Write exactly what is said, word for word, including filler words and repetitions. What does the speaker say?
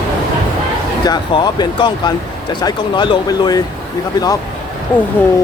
จะขอเปลี่ยนกล้องกันจะใช้กล้องน้อยลงไปลุยนี่ครับพี่น้อง โอ้โห